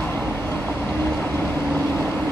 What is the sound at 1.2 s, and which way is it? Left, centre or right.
Vehicle, left.